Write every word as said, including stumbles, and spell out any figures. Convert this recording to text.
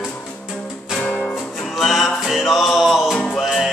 And laugh it all away.